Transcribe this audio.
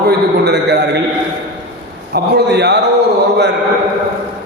வைத்துக் கொண்டிருக்கிறார்கள். அப்பொழுது யாரோ ஒருவர்.